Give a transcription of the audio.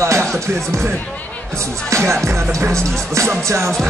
Got the pens and pencils, got down to business, but sometimes.